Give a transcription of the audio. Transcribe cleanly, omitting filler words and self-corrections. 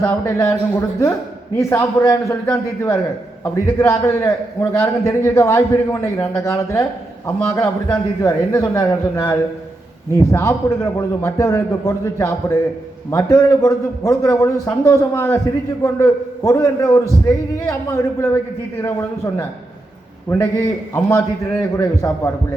சாப்பிட்டு எல்லாருக்கும் கொடுத்து நீ சாப்பிட்றேன்னு சொல்லி தான் தீர்த்துவார்கள். அப்படி இருக்கிற ஆட்கள் இதில் உங்களுக்கு யாருக்கும் தெரிஞ்சிருக்க வாய்ப்பு இருக்கும்னு நினைக்கிறேன். அந்த காலத்தில் அம்மாக்கள் அப்படி தான் தீர்த்துவார். என்ன சொன்னார்கள் சொன்னால், நீ சாப்பிடுகிற பொழுது மற்றவர்களுக்கு கொடுத்து சாப்பிடு, மற்றவர்களுக்கு கொடுக்கிற பொழுது சந்தோஷமாக சிரித்து கொண்டு கொடு என்ற ஒரு செய்தியை அம்மா இடுப்பில் வைத்து தீட்டுகிற பொழுது சொன்னார். இன்றைக்கு அம்மா தீட்டுறதே குறைவு சாப்பாடு பிள்ளை.